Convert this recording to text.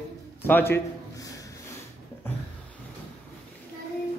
Sakit.